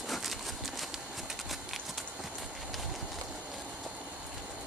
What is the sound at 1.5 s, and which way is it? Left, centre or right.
Clip-clop, centre.